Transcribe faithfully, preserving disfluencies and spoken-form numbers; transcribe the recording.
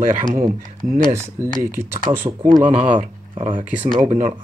الله يرحمهم. الناس اللي كيتقاسوا كل نهار راه كيسمعوا بان.